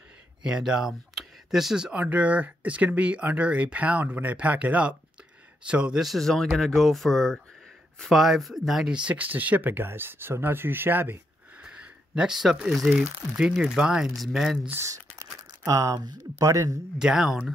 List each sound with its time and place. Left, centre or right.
0.4 s speech: centre
1.9 s speech: centre
6.0 s speech: centre; by 11.1 s right
11.6 s a sound: centre
12.6 s speech: centre
14.8 s crumpling: right
15.6 s speech: right
17.0 s speech: centre